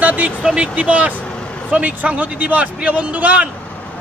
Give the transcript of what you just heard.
আন্তর্জাতিক শ্রমিক দিবস, শ্রমিক সংহতি দিবস। প্রিয় বন্ধুগণ,